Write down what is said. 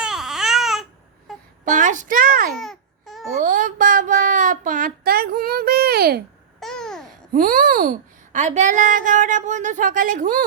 5টায়? ও বাবা, 5টায় ঘুমোবে? হুম, আর বেলা 11টা পর্যন্ত সকালে ঘুম।